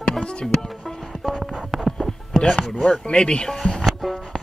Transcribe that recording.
No, it's too watery. But that would work, maybe.